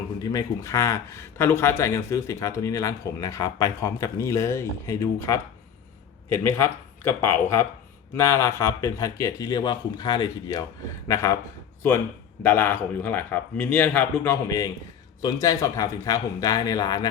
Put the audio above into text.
ทุนที่ไม่คุ้มค่า ถ้าลูกค้าจ่ายเงินซื้อสินค้าตัวนี้ในร้านผมนะครับ ไปพร้อมกับนี่เลยให้ดูครับ เห็นไหมครับ กระเป๋าครับน่ารักครับเป็นแพ็กเกจที่เรียกว่าคุ้มค่าเลยทีเดียวนะครับ ส่วนดาราผมอยู่ข้างหลังครับมินเนี่ยนครับลูกน้องผมเอง สนใจสอบถามสินค้าผมได้ในร้านนะ